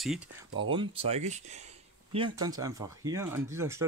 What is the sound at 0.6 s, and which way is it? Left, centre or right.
Speech, centre.